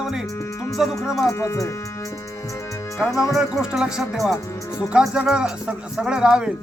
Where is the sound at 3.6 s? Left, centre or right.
Centre.